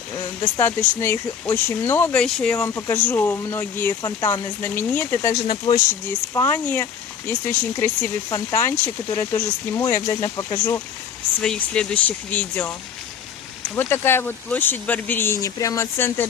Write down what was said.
Достаточно их очень много. Еще я вам покажу многие фонтаны знаменитые. Также на площади Испании есть очень красивый фонтанчик, который я тоже сниму и обязательно покажу в своих следующих видео. Вот такая вот площадь Барберини, прямо центр.